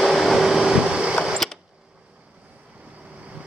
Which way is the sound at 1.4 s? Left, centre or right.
Centre.